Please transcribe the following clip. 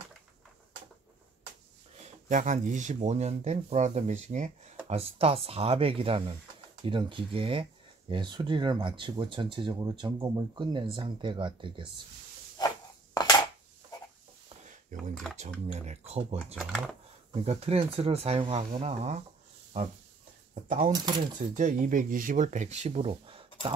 약 한 25년 된 브라더 미싱의 스타 400이라는 이런 기계에 수리를 마치고 전체적으로 점검을 끝낸 상태가 되겠습니다. 요건 이제 전면의 커버죠. 그러니까 트랜스를 사용하거나 다운 트랜스죠. 220을 110으로.